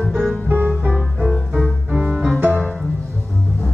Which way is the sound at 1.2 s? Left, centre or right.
Centre.